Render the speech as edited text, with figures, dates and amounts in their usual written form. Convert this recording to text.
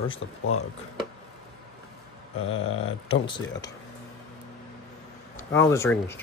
Where's the plug? Don't see it. I'll just read.